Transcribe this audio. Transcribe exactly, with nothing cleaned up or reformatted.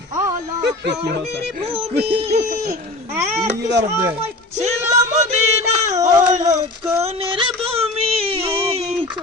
অলক্ষণের ভূমি এক সময় ছিল মদিনা অলক্ষণের ভূমি।